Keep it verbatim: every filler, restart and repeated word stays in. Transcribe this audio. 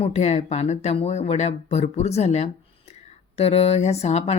मोठे आहे पानं, त्यामुळे वड्या भरपूर झाल्या. तर ह्या सहा पानं.